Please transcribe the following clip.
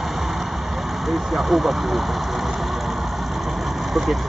Ist ja obercool. Guck jetzt.